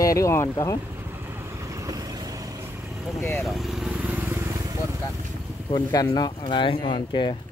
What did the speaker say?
ຫຼືອ່ອນກໍ ບໍ່ແກ່ດອກ ປົນກັນ. ປົນກັນເນາະ ຫຼາຍອ່ອນແກ່.